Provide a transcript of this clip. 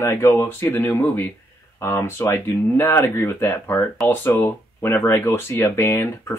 I go see the new movie. So I do not agree with that part. Also, whenever I go see a band